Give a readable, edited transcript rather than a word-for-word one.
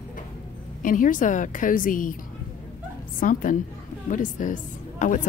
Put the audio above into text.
And here's a cozy something. What is this? Oh, it's